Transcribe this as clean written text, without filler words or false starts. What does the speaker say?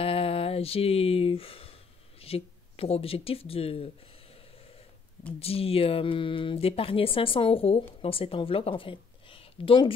J'ai pour objectif d'épargner 500 € dans cette enveloppe en fait. Donc.